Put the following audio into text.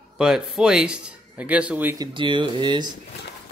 But first, I guess what we could do is